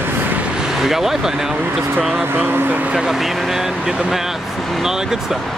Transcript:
We got Wi-Fi now. We can just turn on our phones and check out the internet and get the maps and all that good stuff.